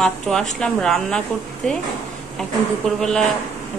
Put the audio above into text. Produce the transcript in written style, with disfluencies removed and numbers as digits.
মাত্র আসলাম রান্না করতে। এখন দুপুরবেলা।